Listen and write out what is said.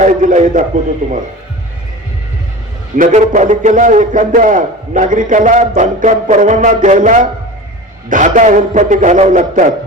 काय दिला हे दाखवतो तुम्हाला. नगरपालिकेला एखाद्या नागरिकाला बांधकाम परवाना द्यायला 10-10 हेलपाटे घालावे लागतात.